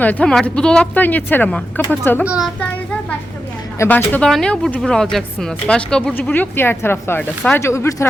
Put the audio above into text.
Evet, tamam artık bu dolaptan yeter ama. Kapatalım. Dolaptan yeter, başka bir yerden. Başka daha ne abur cubur alacaksınız? Başka abur cubur yok diğer taraflarda. Sadece öbür taraf.